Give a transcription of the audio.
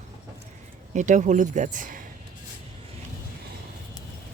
এটা হলুদ গাছ।